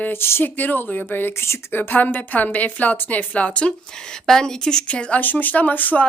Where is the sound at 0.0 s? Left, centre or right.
Left.